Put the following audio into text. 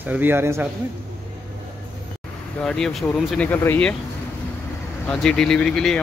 Sir भी आ रहे हैं साथ में। गाड़ी अब शोरूम से निकल रही है आज ही डिलीवरी के लिए।